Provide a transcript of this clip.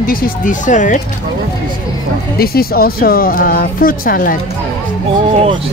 This is dessert. This is also fruit salad. Oh.